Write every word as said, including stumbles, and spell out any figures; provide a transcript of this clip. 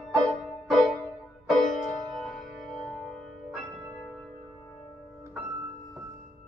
(no speech)